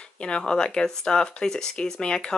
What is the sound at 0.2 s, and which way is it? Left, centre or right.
Speech, centre.